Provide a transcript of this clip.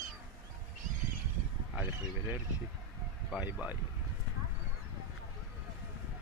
Arrivederci. Bye bye.